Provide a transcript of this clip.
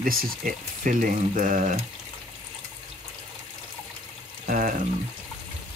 This is it filling the